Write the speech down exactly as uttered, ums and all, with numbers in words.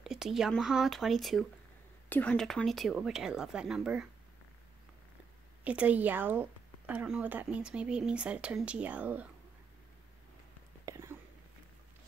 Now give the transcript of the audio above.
It's a Yamaha twenty-two, two hundred twenty-two, which I love that number. It's a yell. I don't know what that means. Maybe it means that it turns yellow. I don't know.